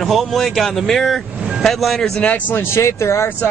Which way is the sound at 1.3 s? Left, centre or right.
Centre.